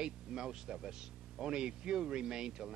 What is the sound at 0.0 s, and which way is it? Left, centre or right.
Speech, centre.